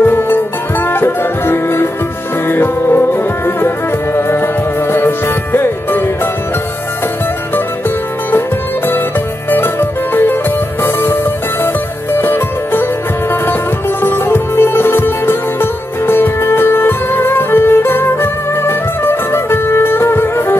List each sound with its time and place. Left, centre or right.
0.0 s music: left
8.3 s music: left